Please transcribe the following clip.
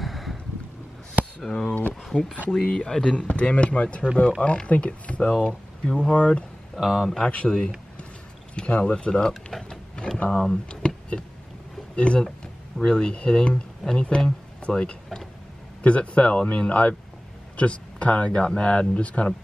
So hopefully I didn't damage my turbo. I don't think it fell too hard. Actually, if you kind of lift it up, it isn't really hitting anything. It's like, because it fell. I mean, I just kind of got mad and just kind of